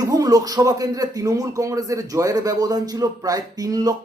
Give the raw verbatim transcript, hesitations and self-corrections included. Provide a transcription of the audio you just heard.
বীরভূম লোকসভা কেন্দ্রে তৃণমূল কংগ্রেসের জয়ের ব্যবধান ছিল প্রায় তিন লক্ষ।